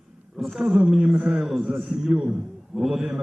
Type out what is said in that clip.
Розказував мені Михайло за сім'ю Володимира.